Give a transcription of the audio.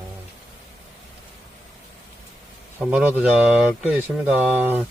산반호도 잘 떠 있습니다.